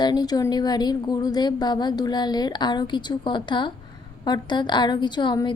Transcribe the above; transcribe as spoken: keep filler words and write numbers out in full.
তারিণী চণ্ডীবাড়ির গুরুদেব বাবা দুলালের আরও কিছু কথা, অর্থাৎ আরও কিছু অমৃত।